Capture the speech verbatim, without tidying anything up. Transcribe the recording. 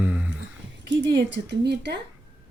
কি নিয়েছো তুমি এটা?